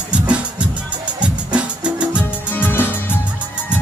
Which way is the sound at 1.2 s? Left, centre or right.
Centre.